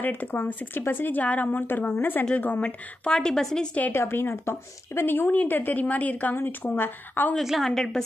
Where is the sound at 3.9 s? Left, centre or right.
Left.